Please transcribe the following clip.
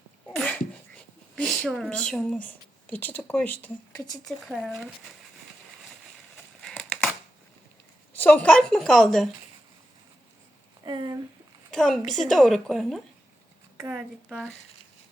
Bir şey olmaz. Bir şey olmaz. Peçete koy işte. Peçete koyalım. Son kalp mi kaldı? Tamam, bizi doğru koy onu. Galiba.